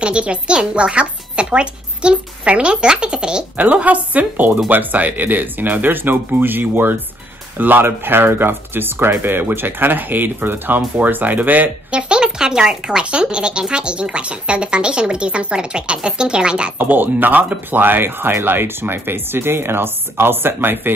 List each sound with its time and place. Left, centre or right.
0.0 s a woman's voice: right
3.5 s speech: right
11.9 s speech: right
16.7 s speech: right